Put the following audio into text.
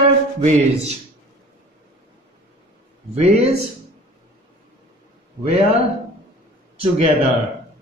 Wage, wage, were together.